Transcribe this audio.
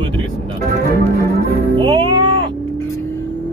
보여드리겠습니다. 오!